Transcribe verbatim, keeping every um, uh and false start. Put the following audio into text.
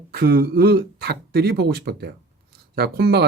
그의 닭들이 보고 싶었대요. 자, 콤마가.